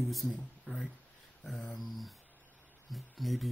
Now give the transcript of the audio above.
With me, right? Maybe.